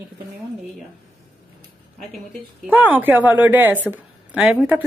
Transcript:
Aqui também eu amei, ó. Ai, tem muita etiqueta. Qual que é o valor dessa? A Evelyn tá